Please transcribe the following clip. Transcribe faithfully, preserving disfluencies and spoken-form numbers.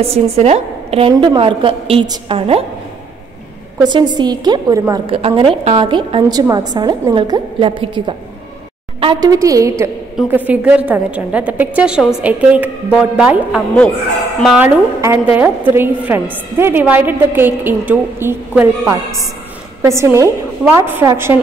ക്വസ്റ്റ്യൻസിന് രണ്ട് mark each ആണ്. Question സിക്ക് ഒരു മാർക്ക്. അങ്ങനെ ആകെ അഞ്ച് മാർക്സ് ആണ് നിങ്ങൾക്ക് ലഭിക്കുക. ആക്ടിവിറ്റി എയ്റ്റ് നമുക്ക് ഫിഗർ തന്നിട്ടുണ്ട്. The picture shows a cake bought by Ammu, Malu and their three friends. They divided the cake into equal parts. Question A, what fraction?